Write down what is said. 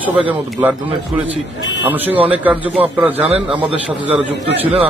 ব্যাগের মতো blood donate করেছি। আনুষঙ্গিক অনেক কার্যক্রম আপনারা জানেন, আমাদের সাথে যারা যুক্ত ছিলেন।